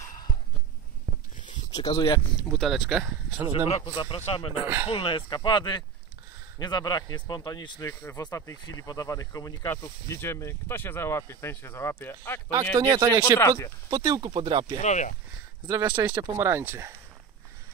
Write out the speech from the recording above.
Przekazuję buteleczkę W przyszłym roku zapraszamy na wspólne eskapady. Nie zabraknie spontanicznych, w ostatniej chwili podawanych komunikatów. Jedziemy, kto się załapie, ten się załapie, a kto nie, to niech się po tyłku podrapie. Zdrowia! Zdrowia, szczęścia, pomarańczy.